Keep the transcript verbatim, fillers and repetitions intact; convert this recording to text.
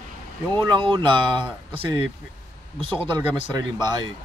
Yung unang-una, kasi gusto ko talaga may sariling bahay.